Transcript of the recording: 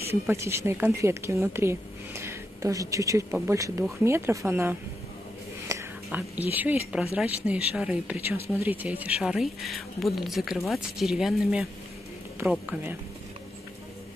Симпатичные конфетки внутри. Тоже чуть-чуть побольше 2 метров она. А еще есть прозрачные шары. Причем, смотрите, эти шары будут закрываться деревянными пробками.